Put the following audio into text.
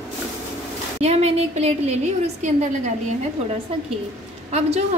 यह मैंने एक प्लेट ले ली और उसके अंदर लगा लिया है थोड़ा सा घी। अब जो